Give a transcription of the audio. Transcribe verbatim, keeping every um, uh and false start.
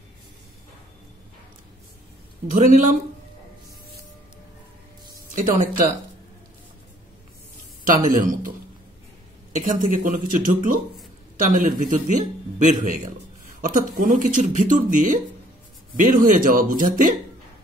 ধরে নিলাম এটা অনেকটা টানেলের মতো, এখান থেকে কোনো কিছু ঢুকলো, টানেলের ভিতর দিয়ে বের হয়ে গেল। অর্থাৎ কোনো কিছুর ভিতর দিয়ে বের হয়ে যাওয়া বোঝাতে।